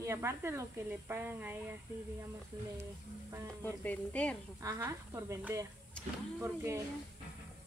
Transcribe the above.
Y aparte lo que le pagan a ella, sí, digamos, le pagan por vender. Ajá, por vender. Porque